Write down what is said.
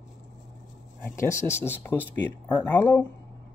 I guess this is supposed to be an art holo?